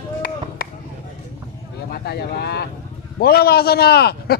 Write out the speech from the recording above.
Tiga mata ya, Bah. Bola, Bah, sana.